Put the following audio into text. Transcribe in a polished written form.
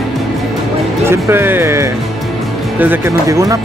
Siempre, desde que nos llegó una